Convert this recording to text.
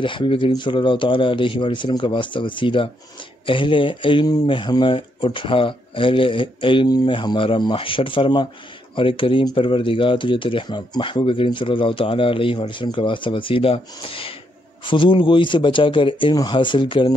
हबीब करीम सल्लल्लाहु ताला अलैहि वसल्लम का वास्ता वसीला अहले इल्म में हमें उठा, अहले इल्म में हमारा महशर फरमा। और एक करीम परवरदिगार तुझे तेरे महबूब करीम सल्लल्लाहु ताला अलैहि वसल्लम का वास्ता वसीला फजूल गोई से बचाकर इल्म हासिल करना।